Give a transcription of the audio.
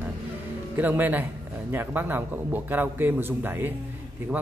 Cái đường main này, nhà các bác nào có bộ karaoke mà dùng đẩy ấy, thì các bác.